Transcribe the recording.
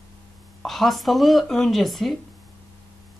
Hastalığı öncesi.